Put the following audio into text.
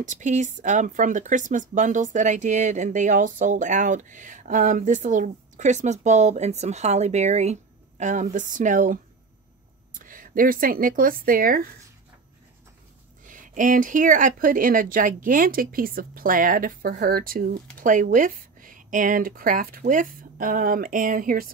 Piece from the Christmas bundles that I did, and they all sold out. This little Christmas bulb and some hollyberry, the snow. There's St. Nicholas there. And here I put in a gigantic piece of plaid for her to play with and craft with. And here's